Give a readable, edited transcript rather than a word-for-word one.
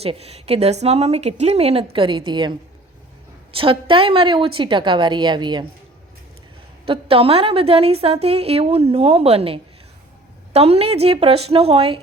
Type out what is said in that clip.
છે કે 10મામાં મેં કેટલી મહેનત કરી હતી એમ, છતાંય મારે ઓછી ટકાવારી આવી એમ. તો તમારા બધાની સાથે એવું ન બને. તમને જે પ્રશ્ન હોય.